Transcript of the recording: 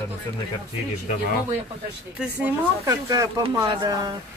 На съемной квартире, в домах. Ты снимал, какая помада?